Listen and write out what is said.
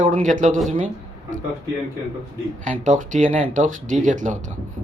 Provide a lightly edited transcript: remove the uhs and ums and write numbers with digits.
कडून घेतलं होतं तुम्ही? अँटॉक्स टी आणि अँटॉक्स डी. अँटॉक्स टी आणि अँटॉक्स डी घेतलं होतं.